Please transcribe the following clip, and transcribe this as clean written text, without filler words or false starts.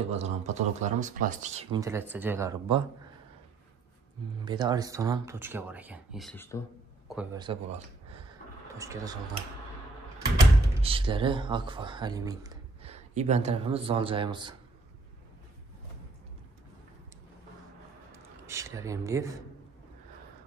Bozorgan potoloklarimiz plastik, ventilyatsiya joylari bor. Bu yerda Ariston ham tochka bor ekan. Если что, qo'yib bersa bo'ladi. Tochka tashalgan. Eshiklari akfa, alyumin. И bu tarafimiz zal joyimiz. Eshiklari MDF.